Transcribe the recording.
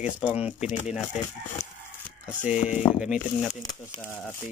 Guys po ang pinili natin kasi gagamitin natin ito sa ating